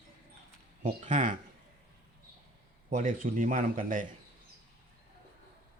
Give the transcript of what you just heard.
65 เพราะเลขชุดนี้มานำกันได้